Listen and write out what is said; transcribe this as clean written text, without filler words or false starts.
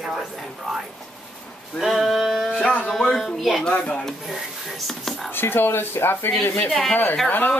Right. See? Shies away from one I got him. Merry Christmas. She told us, I figured it meant from her. I know.